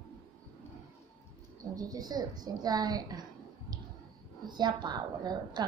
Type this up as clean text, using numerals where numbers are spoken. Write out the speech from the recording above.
总之就是现在啊，就是要把我的账。